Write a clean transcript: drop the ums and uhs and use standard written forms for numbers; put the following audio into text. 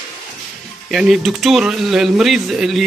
يعني الدكتور المريض اللي.